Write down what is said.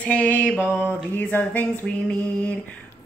Table, these are the things we need.